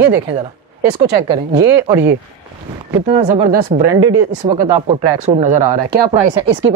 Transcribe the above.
ये देखें ज़रा, इसको चेक करें, ये और ये कितना ज़बरदस्त ब्रांडेड इस वक्त आपको ट्रैक सूट नज़र आ रहा है। क्या प्राइस है इसकी?